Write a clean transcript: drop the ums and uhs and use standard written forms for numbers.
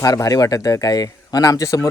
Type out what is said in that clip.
फार भारी वाटत काय. आणि आमच्या समोर.